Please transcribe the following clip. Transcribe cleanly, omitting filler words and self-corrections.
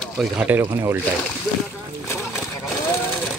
ওই ঘাটের ওখানে উল্টায়।